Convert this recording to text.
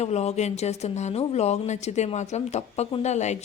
Vlog end చేస్తున్నాను. Vlog నచ్చితే మాత్రం తప్పకుండా లైక్.